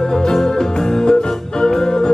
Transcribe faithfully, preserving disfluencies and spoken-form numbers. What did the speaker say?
(no speech)